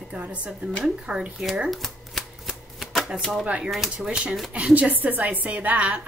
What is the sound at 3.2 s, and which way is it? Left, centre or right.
Speech, centre.